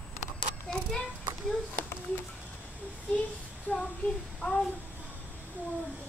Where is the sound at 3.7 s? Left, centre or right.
Left.